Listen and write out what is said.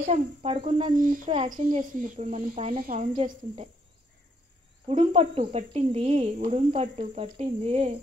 పడుకున్నట్టు action చేస్తుంది ఇప్పుడు మనం పైన సౌండ్ చేస్తుంటే. ఉడుం పట్టు పట్టింది, ఉడుం పట్టు పట్టింది.